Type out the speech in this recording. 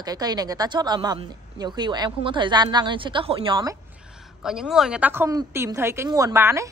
Cái cây này người ta chốt ầm ầm, nhiều khi bọn em không có thời gian đăng lên trên các hội nhóm ấy. Có những người người ta không tìm thấy cái nguồn bán ấy.